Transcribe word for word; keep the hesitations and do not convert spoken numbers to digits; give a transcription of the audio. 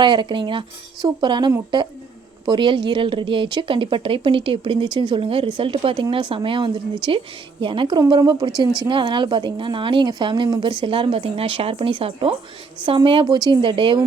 இறக்குனீங்கன்னா சூப்பரான முட்டை பொரியல் ஈரல் ரெடி ஆயிடுச்சு. கண்டிப்பாக ட்ரை பண்ணிவிட்டு எப்படி இருந்துச்சுன்னு சொல்லுங்கள். ரிசல்ட்டு பார்த்தீங்கன்னா செமையாக வந்துருந்துச்சு. எனக்கு ரொம்ப ரொம்ப பிடிச்சிருந்துச்சுங்க. அதனால் பார்த்தீங்கன்னா நானும் எங்கள் ஃபேமிலி மெம்பர்ஸ் எல்லோரும் பார்த்தீங்கன்னா ஷேர் பண்ணி சாப்பிட்டோம். செமையாக போச்சு இந்த டேவும்.